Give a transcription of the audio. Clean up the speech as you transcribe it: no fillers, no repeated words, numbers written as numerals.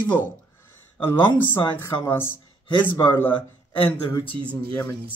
Evil, alongside Hamas, Hezbollah, and the Houthis in Yemen.